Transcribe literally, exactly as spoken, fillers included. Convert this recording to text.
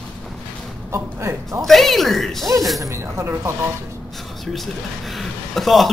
Oh, hey, Thalers. Thalers! Thalers, I mean, I thought they were called Thalers. Thoughers. I thought.